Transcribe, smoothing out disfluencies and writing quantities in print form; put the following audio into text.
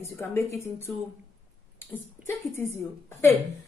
You can make it into, take it easy. Hey.